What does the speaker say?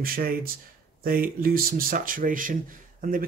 Shades, they lose some saturation and they